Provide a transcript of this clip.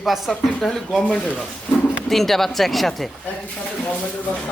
বাচ্চা তিনটা হলে গভর্নমেন্টের বাচ্চা। তিনটা বাচ্চা একসাথে? একই সাথে গভর্নমেন্টের বাচ্চা।